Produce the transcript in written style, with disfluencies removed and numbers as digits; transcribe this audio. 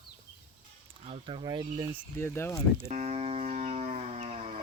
Ultra wide lens দিয়ে দাও, আমি।